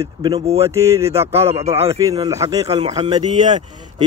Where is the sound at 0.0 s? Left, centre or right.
Centre.